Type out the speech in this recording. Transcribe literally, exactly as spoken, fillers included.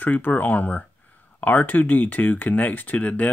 Trooper armor. R two D two connects to the Death.